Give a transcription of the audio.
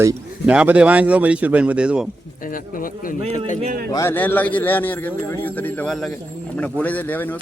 ને આ બધે વાંચ તો ઈશ્વરભાઈ બધે જુઓ. વાર લેન લાગી છે, લેન યાર, કેમ કે વિડીયો તરી એટલે વાર લાગે. આપણે ભૂલે જાય લેવાની.